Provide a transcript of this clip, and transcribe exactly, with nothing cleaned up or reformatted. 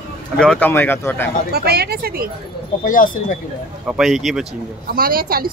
अभी और कम होएगा थोड़ा टाइम. पपैया कैसे दी? पपैया अस्सी रुपये किलो है. पपैया एक ही बचेंगे. हमारे यहाँ चालीस.